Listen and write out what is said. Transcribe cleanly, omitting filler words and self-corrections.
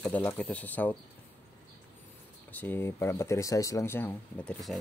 Padala ko ito sa south. Kasi para battery size lang siya, oh. Battery size.